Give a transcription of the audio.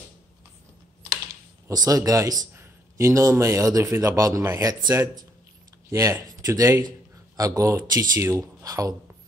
What's up, guys? You know my other video about my headset? Yeah, today I go teach you how.